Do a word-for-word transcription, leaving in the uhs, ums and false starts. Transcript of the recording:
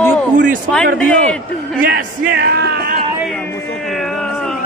पूरी सौ कर दियो। Yes yes.